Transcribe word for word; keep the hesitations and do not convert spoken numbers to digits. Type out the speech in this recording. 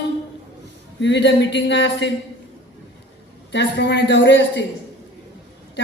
विविध मिटिंगा असतील, त्याचप्रमाणे दौरे असतील.